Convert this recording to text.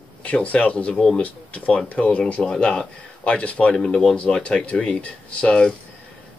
Kill thousands of ormers to find pearls or anything like that. I just find them in the ones that I take to eat. So.